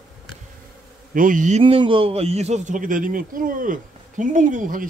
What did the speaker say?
여기 있는 거가 있어서 저렇게 내리면 꿀을 둔봉 들고 가기.